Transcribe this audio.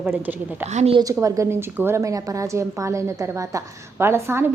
ఇవ్వడం జరిగిందట. ఆ నియోజకవర్గం నుంచి ఘోరమైన పరాజయం పాలైన తర్వాత వాళ్ళ సానుభూతి.